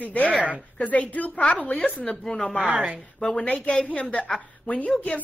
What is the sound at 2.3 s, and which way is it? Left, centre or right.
Speech, left.